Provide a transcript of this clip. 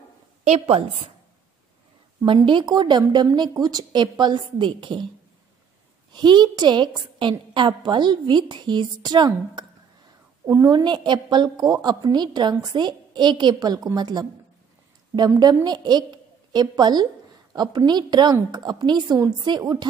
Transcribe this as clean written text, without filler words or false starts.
Apples. Monday को dumdum ने कुछ एप्पल्स देखे। He takes an apple with his trunk. उन्होंने एप्पल को अपनी ट्रंक से, एक एप्पल को, मतलब डमडम ने एक एप्पल अपनी ट्रंक, अपनी सूंड से उठा।